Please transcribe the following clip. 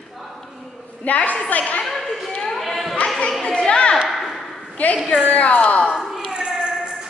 Now she's like, I know what to do. I take the jump. Good girl.